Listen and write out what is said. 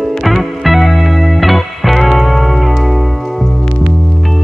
(no speech)